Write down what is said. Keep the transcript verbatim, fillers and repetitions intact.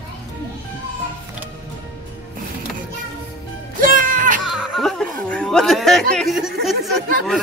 What the heck is this?